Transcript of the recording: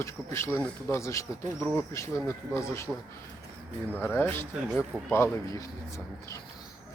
Пішли, не туди зайшли, то в другу пішли, не туди зайшли. І нарешті ми попали в їхній центр.